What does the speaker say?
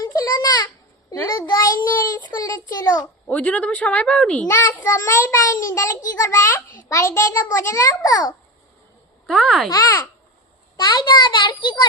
ছিল না, জয়নের স্কুলে ছিল। ওই জন্য তুমি সময় পাওনি? না, সময় পাইনি। তাহলে কি করবে, বাড়িতে তো বসে থাকবো? তাই? হ্যাঁ, তাই তো হবে, আর কি।